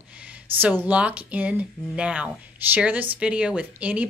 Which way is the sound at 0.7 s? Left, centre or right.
Right.